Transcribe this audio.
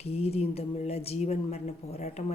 കീരിയും തമ്മിലുള്ള ജീവൻ മരണ പോരാട്ടമായിരുന്നു.